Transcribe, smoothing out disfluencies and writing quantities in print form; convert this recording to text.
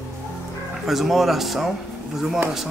Faz uma oração, vou fazer uma oração.